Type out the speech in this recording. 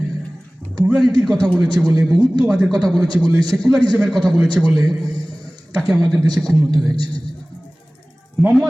প্লুরালিটির কথা বলেছে বলে, বহুত্ববাদের কথা বলেছে বলে, সেকুলারিজমের কথা বলেছে বলে তাকে আমাদের দেশে খুন হতে হয়েছে। মোহাম্মদ।